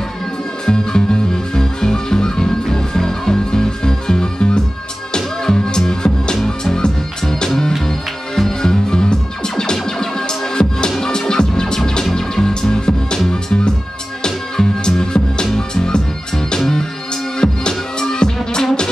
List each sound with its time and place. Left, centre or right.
0.7 s music: left
14.2 s music: left